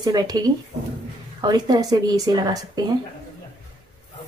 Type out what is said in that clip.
से बैठेगी और इस तरह से भी इसे लगा सकते हैं।